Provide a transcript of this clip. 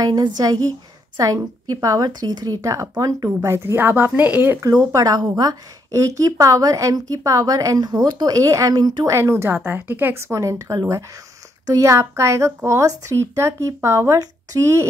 Minus जाएगी, sign की power 3 theta upon 2/3। अब आपने एक लो पढ़ा होगा, ए की पावर m की पावर n हो तो A m into N हो जाता है, ठीक है, एक्सपोनेंट का लो है। तो ये आपका आएगा कॉस थीटा की पावर 3।